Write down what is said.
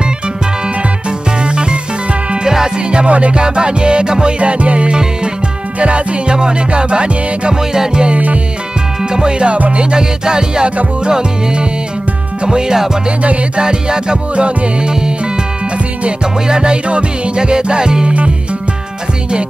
Kerasi nyabone kambanye kamoiranie. Kerasi nyabone kambanye kamoiranie. Kamoira bone nyagitari ya kaburongie. Kamoira bone nyagitari ya kaburongie. Kasinye kamoira Nairobi nyagetari. Kasinye.